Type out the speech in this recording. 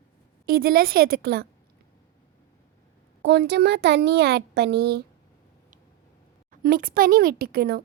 இதில் சேர்த்துக்கலாம். கொஞ்சமாக தண்ணி ஆட் பண்ணி மிக்ஸ் பண்ணி விட்டுக்கணும்.